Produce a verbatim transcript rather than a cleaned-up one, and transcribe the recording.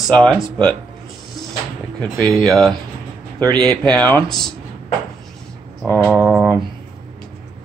Size, but it could be uh, thirty-eight pounds. Um,